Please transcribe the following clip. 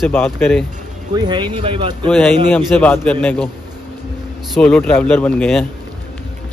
से बात करे। कोई है ही नहीं भाई बात, कोई है ही नहीं हमसे बात करने को। सोलो ट्रैवलर बन गए हैं।